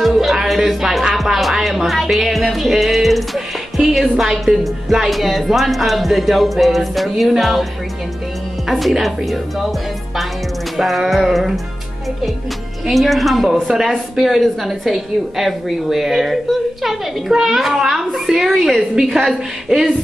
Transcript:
Artist like I follow. I am a fan of his. He is like one of the dopest, you know. Freaking thing. I see that for you. So inspiring. So, hey, KP. And you're humble, so that spirit is gonna take you everywhere. Thank you, trying to make me cry. No, I'm serious because it's